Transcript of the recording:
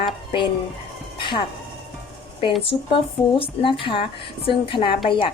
เป็นผัก เป็น superfood นะคะ ซึ่งคะน้าใบหยัก